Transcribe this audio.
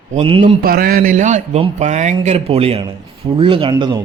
ഒന്നും പറയാനില്ല, ഇവൻ ഭയങ്കര പൊളിയാണ്. ഫുള്ള് കണ്ടു നോക്ക്.